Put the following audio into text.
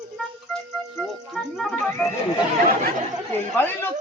এই বাড়ির লোক।